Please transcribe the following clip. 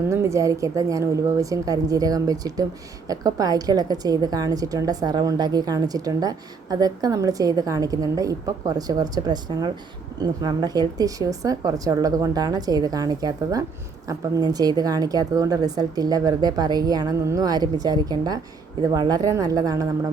ഒന്നും വിചാരിക്കരുത്. ഞാൻ ഉലുവ വെച്ചും കരിഞ്ജീരകം വെച്ചിട്ടും ഒക്കെ പായ്ക്കുകളൊക്കെ ചെയ്ത് കാണിച്ചിട്ടുണ്ട്, സെറം ഉണ്ടാക്കി കാണിച്ചിട്ടുണ്ട്, അതൊക്കെ നമ്മൾ ചെയ്ത് കാണിക്കുന്നുണ്ട്. ഇപ്പോൾ കുറച്ച് കുറച്ച് പ്രശ്നങ്ങൾ, നമ്മുടെ ഹെൽത്ത് ഇഷ്യൂസ് കുറച്ചുള്ളത് കൊണ്ടാണ് ചെയ്ത് കാണിക്കാത്തത്. അപ്പം ഞാൻ ചെയ്ത് കാണിക്കാത്തത് കൊണ്ട് റിസൾട്ട് ഇല്ല, വെറുതെ പറയുകയാണെന്നൊന്നും ആരും വിചാരിക്കേണ്ട. ഇത് വളരെ നല്ലതാണ് നമ്മുടെ.